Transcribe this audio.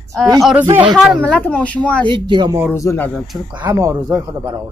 آرزوی هر ملت ما و شما است. هیچ دیگه ما آرزو ندارم، چون که همه آرزوهای خود برآورده.